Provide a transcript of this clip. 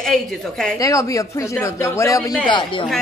Ages, okay? They're going to be appreciative of whatever you got them.